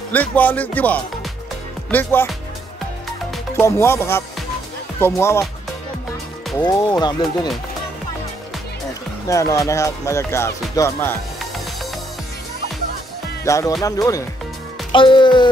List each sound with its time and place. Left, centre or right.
0.1 s speech: centre
3.5 s speech: centre
6.6 s speech: centre
9.3 s speech: centre
13.4 s music: centre
13.8 s speech: centre
14.9 s music: centre